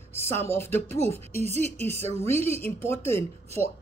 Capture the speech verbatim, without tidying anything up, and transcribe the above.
Some of the proof is it is really important for.